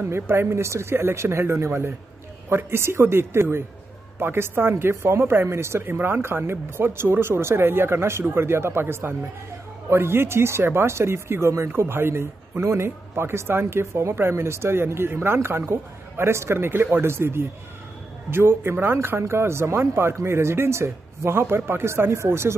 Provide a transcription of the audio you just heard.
में prime minister के election held होने वाले हैं और इसी को देखते हुए पाकिस्तान के former prime minister Imran Khan ने बहुत ज़ोरों शोरों से रैलियां करना शुरू कर दिया था पाकिस्तान में। और ये चीज़ शहबाज शरीफ की गवर्नमेंट को भाई नहीं, उन्होंने पाकिस्तान के former prime minister यानी कि इमरान खान को अरेस्ट करने के लिए ऑर्डर्स दे दिए। जो इमरान खान का ज़मान पार्क में रेजिडेंस है वहाँ पर पाकिस्तानी फोर्सेस।